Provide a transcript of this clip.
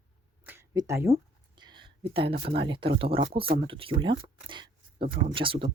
Вітаю! Вітаю на каналі Таро та Оракул. З вами тут Юля. Доброго вам часу доби.